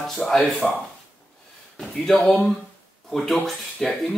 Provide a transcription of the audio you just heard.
Zu Alpha. Wiederum Produkt der